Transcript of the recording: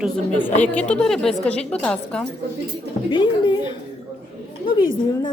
Розумію. А які тут гриби? Скажіть, будь ласка. Білі, ну різні. У нас.